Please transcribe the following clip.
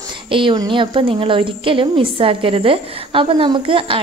ഈ ഉണ്ണിയപ്പം നിങ്ങൾ ഒരിക്കലും മിസ്സാക്കരുത്. അപ്പോൾ നമുക്ക്